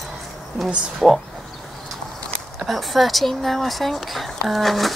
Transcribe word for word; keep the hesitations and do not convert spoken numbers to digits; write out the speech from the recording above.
He's what, about thirteen now, I think. Um,